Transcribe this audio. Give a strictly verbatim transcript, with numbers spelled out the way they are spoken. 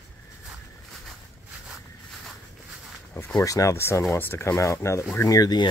Of course, now the sun wants to come out now that we're near the end.